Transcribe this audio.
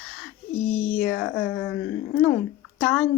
І ну, танці.